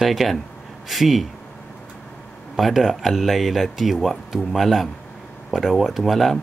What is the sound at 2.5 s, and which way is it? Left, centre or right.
Speech, centre.